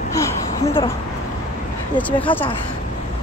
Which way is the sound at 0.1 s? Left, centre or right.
Centre.